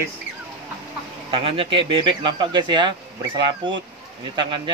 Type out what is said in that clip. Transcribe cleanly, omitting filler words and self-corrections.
Tangannya kayak bebek, nampak guys ya, berselaput. Ini tangannya.